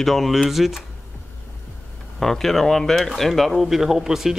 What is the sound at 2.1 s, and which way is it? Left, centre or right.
Speech, centre.